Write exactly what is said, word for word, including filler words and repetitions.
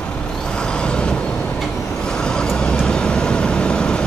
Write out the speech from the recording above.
(no speech)